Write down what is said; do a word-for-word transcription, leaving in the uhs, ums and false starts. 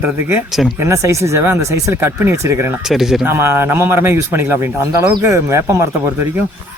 சரி. என்ன சைஸில் தேவை அந்த சைஸில் கட் பண்ணி வச்சிருக்கிறேன் நான். சரி சரி. நம்ம நம்ம மரமே யூஸ் பண்ணிக்கலாம் அப்படின்ட்டு. அந்த அளவுக்கு வேப்ப மரத்தை பொறுத்த வரைக்கும்.